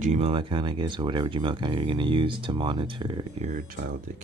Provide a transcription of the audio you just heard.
Gmail account, I guess, or whatever Gmail account you're going to use to monitor your child.